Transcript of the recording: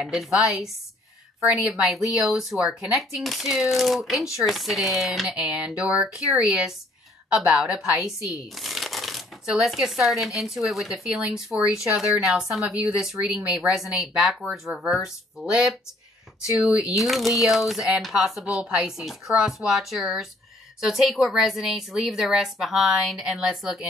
And advice for any of my Leos who are connecting to, interested in, and or curious about a Pisces. So let's get started into it with the feelings for each other. Now, some of you, this reading may resonate backwards, reverse, flipped to you Leos and possible Pisces cross-watchers. So take what resonates, leave the rest behind, and let's look